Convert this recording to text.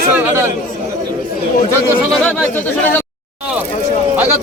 1400 ভাই, 1400 টাকা।